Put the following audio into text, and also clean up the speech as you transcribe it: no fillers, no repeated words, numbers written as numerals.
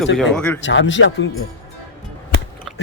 그냥. 잠시 아픈.